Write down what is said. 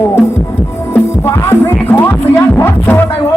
ฝาพลีขอเสียงคนโสดในหัว